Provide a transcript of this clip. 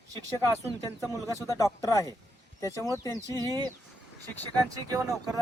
शिक्षक असून त्यांचा मुलगा सुद्धा डॉक्टर आहे. त्याच्यामुळे त्यांची ही शिक्षकांची किंवा नोकरदार.